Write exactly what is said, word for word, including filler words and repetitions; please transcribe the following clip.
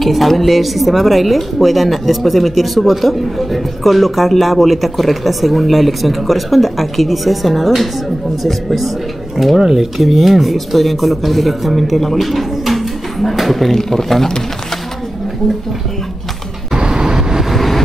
Que saben leer sistema braille puedan, después de emitir su voto, colocar la boleta correcta según la elección que corresponda. Aquí dice senadores, entonces pues... Órale, qué bien. Ellos podrían colocar directamente la boleta. Súper importante.